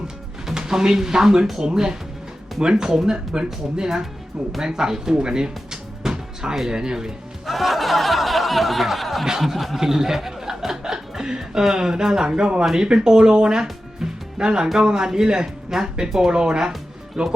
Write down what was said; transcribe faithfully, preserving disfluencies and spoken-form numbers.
ทมิฬดำเหมือนผมเลย เหมือนผมเนี่ยเหมือนผมเนี่ยนะโอ้โหแม่งใส่คู่กันนี่ ใช่เลยเนี่ยเว้ย ดำทมิฬเลย เออด้านหลังก็ประมาณนี้เป็นโปโลนะ ด้านหลังก็ประมาณนี้เลยนะ เป็นโปโลนะโลโก้